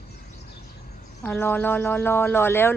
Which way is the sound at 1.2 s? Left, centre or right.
Centre.